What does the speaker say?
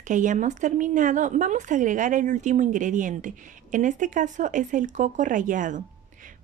Que hayamos terminado, vamos a agregar el último ingrediente. En este caso es el coco rallado.